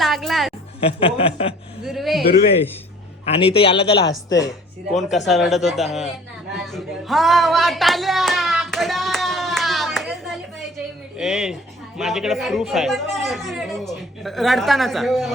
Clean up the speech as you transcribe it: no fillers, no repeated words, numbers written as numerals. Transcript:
लागला दुर्वेश. दुर्वेश. आणि इथे याला त्याला हसतंय, कोण कसा रडत होता हा. हा वाटाल्या. व्हायरल झाली पाहिजे ही व्हिडिओ. ए, माझ्याकडे प्रूफ आहे. रडतानाचा.